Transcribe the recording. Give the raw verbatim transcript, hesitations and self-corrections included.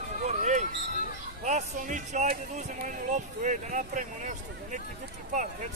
Gore, ej! Vaso, Mićo, ajde da uzmemo jednu loptu, ej, da napravimo nešto, da neki dupli pas, deco.